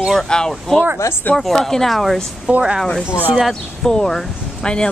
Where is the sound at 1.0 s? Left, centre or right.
Left.